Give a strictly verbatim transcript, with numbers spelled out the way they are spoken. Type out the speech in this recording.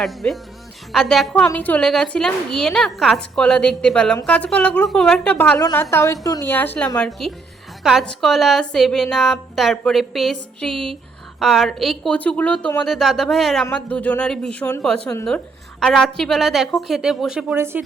কাটবে। আর দেখো আমি চলে গেছিলাম, গিয়ে না কাঁচকলা দেখতে পেলাম। কাঁচকলাগুলো খুব একটা ভালো না, তাও একটু নিয়ে আসলাম আর কি। কাঁচকলা, সেভেন আপ, তারপরে পেস্ট্রি, আর এই কচুগুলো তোমাদের দাদাভাই আর আমার দুজনারই ভীষণ পছন্দ। আর রাত্রিবেলা দেখো খেতে বসে পড়েছি।